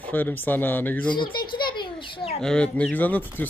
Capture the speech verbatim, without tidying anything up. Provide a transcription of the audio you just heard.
Aferin sana. Ne güzel de Şuradaki de büyümüş ya. Evet, ne güzel de tutuyorsun.